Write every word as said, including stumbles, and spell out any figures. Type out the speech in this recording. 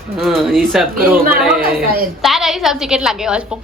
હમ, હિસાબ કરવો પડે. તારા હિસાબથી કેટલા કેવા છે?